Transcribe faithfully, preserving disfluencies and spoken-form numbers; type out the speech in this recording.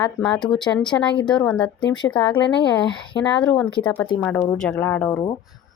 ಮಾತು ಮಾತಿಗೂ ಚೆನ್ನ ಚೆನ್ನಾಗಿದ್ದವ್ರು ಒಂದು ಹತ್ತು ನಿಮಿಷಕ್ಕಾಗ್ಲೇ ಏನಾದರೂ ಒಂದು ಕಿತಾಪತಿ ಮಾಡೋರು, ಜಗಳ ಆಡೋರು.